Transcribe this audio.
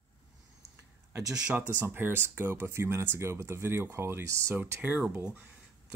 I just shot this on Periscope a few minutes ago, but the video quality is so terrible.